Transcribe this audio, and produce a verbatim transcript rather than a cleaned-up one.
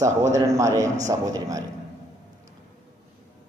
സഹോദരന്മാരെ, സഹോദരിമാരെ.